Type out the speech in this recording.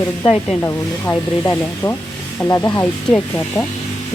ചെറുതായിട്ടേ ഉണ്ടാവുള്ളൂ, ഹൈബ്രിഡ് അല്ലേ. അപ്പോൾ അല്ലാതെ ഹൈറ്റ് വെക്കാത്ത.